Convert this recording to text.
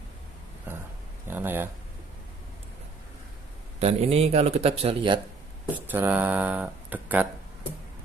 Nah, nyala ya. Dan ini kalau kita bisa lihat secara dekat.